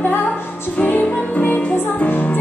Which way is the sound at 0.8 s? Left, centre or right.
Left.